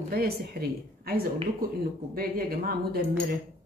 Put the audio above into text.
كوباية سحريه. عايزه أقول لكم ان الكوباية دي يا جماعة مدمرة.